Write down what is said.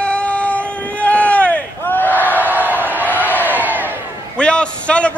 We are celebrating.